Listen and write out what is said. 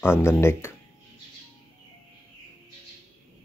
On the neck.